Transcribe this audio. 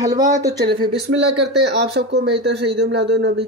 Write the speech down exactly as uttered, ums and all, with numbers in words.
हलवा। तो चले फिर बिस्मिल्लाह करते हैं। आप सबको मेरी तरफ से ईद मिलादुन नबी।